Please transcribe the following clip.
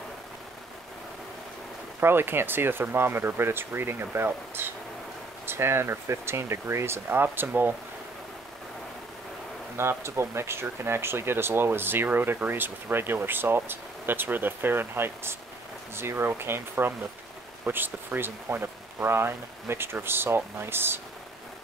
Probably can't see the thermometer, but it's reading about 10 or 15 degrees. An optimal mixture can actually get as low as 0 degrees with regular salt. That's where the Fahrenheit 0 came from, which is the freezing point of brine, mixture of salt and ice.